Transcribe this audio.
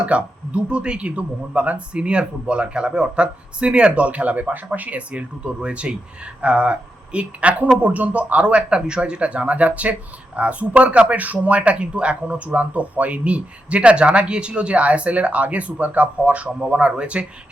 Cup দুটোতেই কিন্তু Mohun Bagan senior footballer খেলাবে, অর্থাৎ সিনিয়র দল খেলাবে। পাশাপাশি ACL 2 তো রয়েছেই। এখনো পর্যন্ত আরও একটা বিষয় যেটা জানা যাচ্ছে, সুপার কাপের সময়টা কিন্তু এখনো চূড়ান্ত হয়নি। যেটা জানা গিয়েছিল যে আইএসএল এর আগে সুপার কাপ হওয়ার সম্ভাবনা রয়েছে।